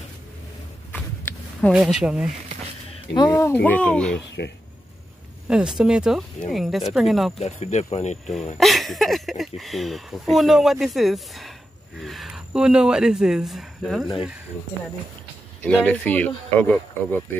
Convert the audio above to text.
Oh yeah, show me. Oh wow. Nursery. This tomato? Yeah, thing, they're springing up. That's the dep on it too, man. Who know what this is? Who know what this is? No? Nice. You know the field. Hug up the.